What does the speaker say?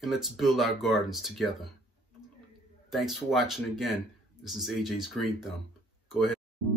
And let's build our gardens together. Thanks for watching again. This is AJ's Green Thumb. Go ahead.